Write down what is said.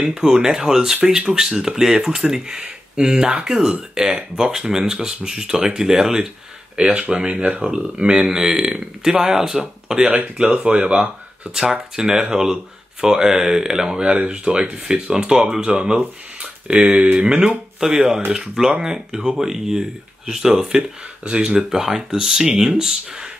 Inde på Natholdets Facebook-side, der bliver jeg fuldstændig nakket af voksne mennesker, som synes, det var rigtig latterligt, at jeg skulle være med i Natholdet. Men det var jeg altså, og det er jeg rigtig glad for, at jeg var. Så tak til Natholdet for at lade mig være det. Jeg synes, det var rigtig fedt. Det var en stor oplevelse at være med. Men nu, der vil jeg slutte vloggen af. Jeg håber, I synes, det var fedt at se sådan lidt behind the scenes.